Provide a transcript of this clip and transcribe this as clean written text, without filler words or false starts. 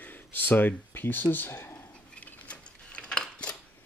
side pieces.